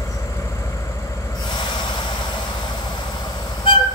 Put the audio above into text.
(no speech)